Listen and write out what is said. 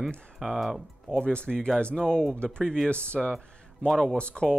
Obviously, you guys know the previous model was called